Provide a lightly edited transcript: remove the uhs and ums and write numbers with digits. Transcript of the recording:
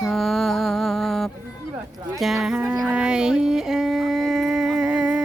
ขอบใจเอ่